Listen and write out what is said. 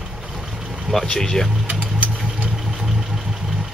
Much easier.